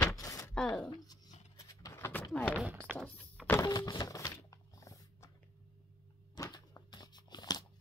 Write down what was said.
Oh, my looks so silly.